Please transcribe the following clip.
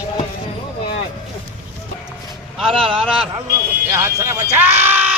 R R R R. A 750.